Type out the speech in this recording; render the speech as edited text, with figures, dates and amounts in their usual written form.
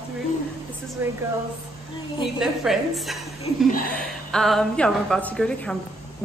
This is where girls meet their friends. Yeah, we're about to go to camp.